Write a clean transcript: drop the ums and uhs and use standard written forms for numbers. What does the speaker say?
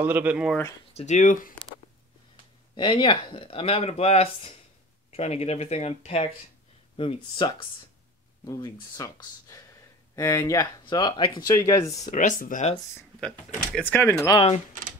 A little bit more to do. And yeah, I'm having a blast trying to get everything unpacked. Moving sucks. Moving sucks. And yeah, so I can show you guys the rest of the house. But it's coming along.